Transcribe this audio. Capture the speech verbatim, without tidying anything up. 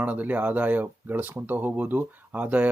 ಆದಾಯ ಗಳಿಸ್ಕೊತ ಹೋಗ್ಬೋದು. ಆದಾಯ.